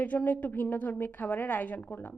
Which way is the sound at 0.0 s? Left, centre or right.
Left.